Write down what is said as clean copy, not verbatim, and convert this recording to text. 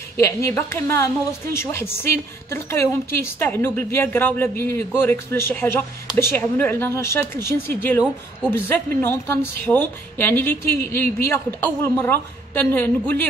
يعني باقي ما واصلينش واحد السن، تلقايهم تيستعنوا بالفياغرا ولا بالغوريكس ولا شي حاجة باش يعاونوا على النشاط الجنسي ديالهم. وبزاف منهم تنصحهم، يعني اللي بياخذ أول مرة تنقول ليه.